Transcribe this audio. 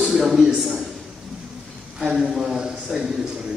Gusubira muri Yesaya, hanyuma saa ingine.